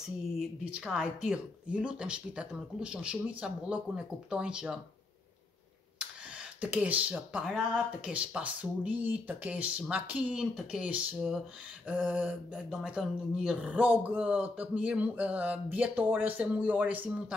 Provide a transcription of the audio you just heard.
Si diçka e tillë. Ju lutem, shpirtra të mrekullueshëm, shumica bollëkun e kuptojnë që të kesh para, të kesh pasuri, të kesh makinë, të kesh, domethënë, një rrogë të mirë vjetore ose mujore, si mund ta.